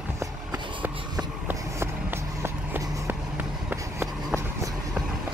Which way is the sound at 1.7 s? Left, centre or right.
Right.